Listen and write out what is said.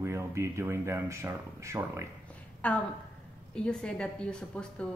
We'll be doing them shortly. You said that you're supposed to